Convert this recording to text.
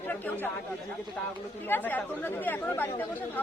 কেউ চাকরি পাবে না। ঠিক আছে? আর তোমরা যদি এখনো বাড়িতে বসে ভাবো।